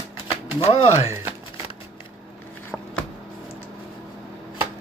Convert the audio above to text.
My.